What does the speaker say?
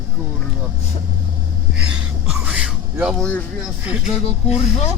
Kurwa. Ja mu nie wbiłem wstecznego, kurwa.